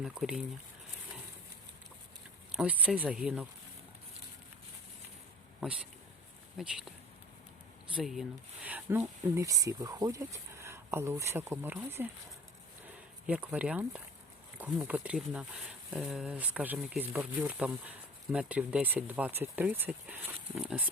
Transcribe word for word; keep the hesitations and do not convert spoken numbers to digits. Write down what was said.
Коріння. Ось цей загинув. Ось, бачите, загинув. Ну, не всі виходять, але у всякому разі, як варіант, кому потрібно, скажімо, якийсь бордюр там метрів десять, двадцять, тридцять.